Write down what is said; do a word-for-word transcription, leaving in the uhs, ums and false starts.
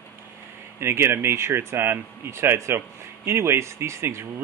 And again, I made sure it's on each side. So anyways, these things